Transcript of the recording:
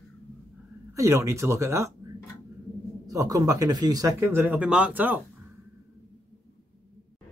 And you don't need to look at that. So I'll come back in a few seconds and it'll be marked out.